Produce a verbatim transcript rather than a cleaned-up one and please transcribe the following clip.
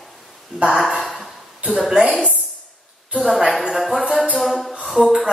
Back to the place, to the right with a quarter turn, hook.